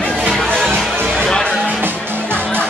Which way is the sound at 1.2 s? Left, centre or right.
Centre.